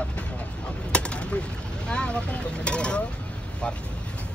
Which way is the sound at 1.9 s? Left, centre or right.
Centre.